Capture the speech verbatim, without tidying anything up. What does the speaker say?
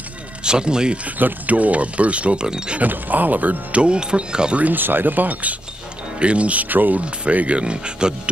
Suddenly, the door burst open, and Oliver dove for cover inside a box. In strode Fagin, the